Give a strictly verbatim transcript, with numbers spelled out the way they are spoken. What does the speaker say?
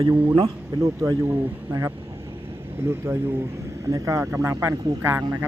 U เนาะเป็นรูปตัว U นะครับ เป็นรูปตัว U อันนี้ก็กำลังปั้นคูกลางนะครับ